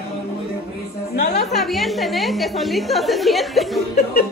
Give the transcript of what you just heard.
No los avienten, que solitos se sienten.